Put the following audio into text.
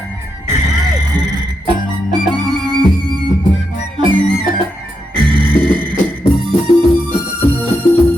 (no speech)